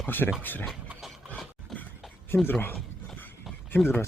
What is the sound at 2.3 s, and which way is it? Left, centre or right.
Speech, left.